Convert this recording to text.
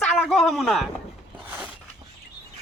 চালাকও হমু না।